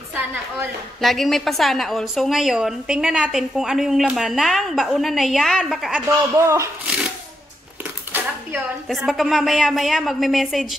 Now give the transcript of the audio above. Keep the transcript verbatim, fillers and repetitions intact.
Sana all. Laging may pasana all. So ngayon, tingnan natin kung ano yung laman ng baunan na yan. Baka adobo. Sarap yun. Tapos baka mamaya-maya magme-message.